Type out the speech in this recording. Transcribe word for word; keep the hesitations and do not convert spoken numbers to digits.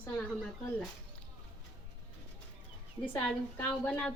સણા હમા કલ્લા. દિશા, આજે કાઉ બનાવ.